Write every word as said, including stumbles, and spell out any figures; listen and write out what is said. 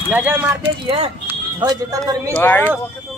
नजर मारते जी है हो जितना तर मिल।